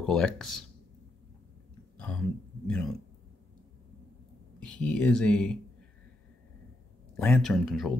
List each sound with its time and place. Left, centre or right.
0.0 s speech: centre
2.6 s speech: centre
4.6 s speech: centre
7.2 s speech: centre